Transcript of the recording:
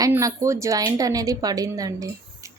And నాకు joint అనేది పడిందండి.